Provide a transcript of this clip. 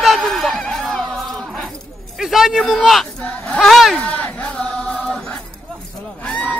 Isa nimung a. Hey!